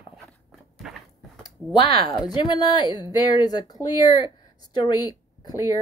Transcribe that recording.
Wow, Gemini, there is a clear story, clear.